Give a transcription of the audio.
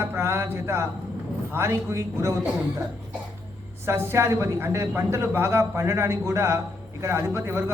ప్రాణాల చేత హానికి గురవుతూ ఉంటారు. సస్యాధిపతి అంటే పంటలు బాగా పండడానికి కూడా ఇక్కడ అధిపతి ఎవరుగా